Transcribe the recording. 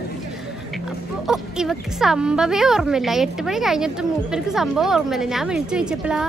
അപ്പോൾ ഇവക്ക് സംഭവേ ഓർമ്മയില്ല. 8 മണി കഴിഞ്ഞിട്ട് മൂപ്പർക്ക് സംഭവം ഓർമ്മയില്ല. ഞാൻ വിളിച്ചു ചോദിച്ചപ്പോഴാ.